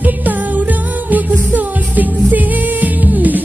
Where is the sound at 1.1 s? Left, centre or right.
Right.